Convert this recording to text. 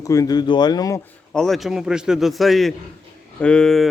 Індивідуальному. Але чому прийшли до цієї?